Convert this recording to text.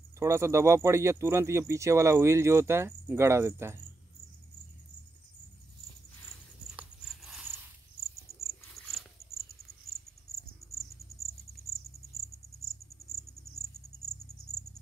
थोड़ा सा दबाव पड़ गया, तुरंत ये पीछे वाला व्हील जो होता है गड़ा देता है।